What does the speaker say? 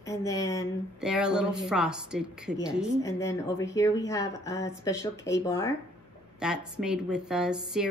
And then they're a little frosted cookie. Yes. And then over here we have a Special K bar. That's made with a